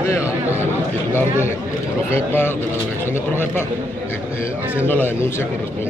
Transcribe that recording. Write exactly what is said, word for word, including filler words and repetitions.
Al titular de Profepa, de la delegación de Profepa, eh, eh, haciendo la denuncia correspondiente.